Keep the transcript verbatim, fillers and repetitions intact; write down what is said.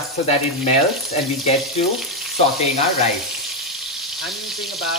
So that it melts and we get to sauteing our rice. I'm using about